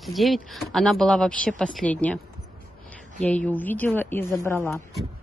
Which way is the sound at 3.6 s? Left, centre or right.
Centre.